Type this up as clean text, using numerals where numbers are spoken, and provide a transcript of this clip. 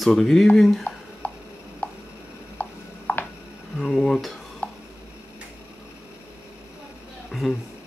Гривен. Вот.